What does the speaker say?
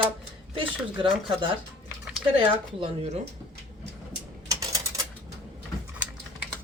500 gram kadar tereyağı kullanıyorum.